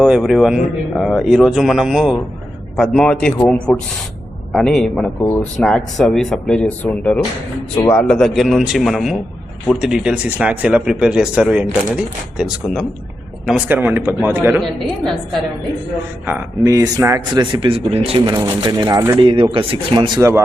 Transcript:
Everyone, ఈరోజు మనము Padmavati home foods అని మనకు స్నాక్స్ అవి సప్లై చేస్తూ ఉంటారు. సో వాళ్ళ దగ్గర నుంచి మనము పూర్తి డీటెయిల్స్, ఈ స్నాక్స్ ఎలా ప్రిపేర్ చేస్తారు ఏంటనేది తెలుసుకుందాం. నమస్కారం అండి పద్మావతి గారు. అండి, నమస్కారం అండి. మీ స్నాక్స్ రెసిపీస్ గురించి మనం, అంటే నేను ఆల్రెడీ ఇది ఒక 6 మంత్స్గా.